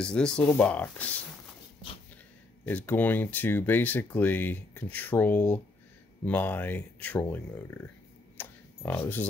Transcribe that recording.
This little box is going to basically control my trolling motor. This is